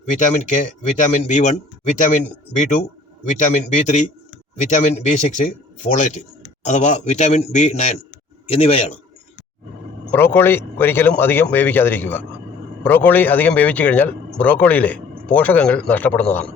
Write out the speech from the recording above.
Vitamin K, vitamin B1, vitamin B2, vitamin B3, vitamin B6, folate അഥവാ vitamin B9 എന്നിവയാണ്. Broccoli ഒരിക്കലും അധികം വേവിക്കാതിരിക്കുക. Broccoli അധികം വേവിച്ചു കഴിഞ്ഞാൽ ബ്രോക്കോളിയിലെ പോഷകങ്ങൾ നഷ്ടപ്പെടുന്നതാണ്.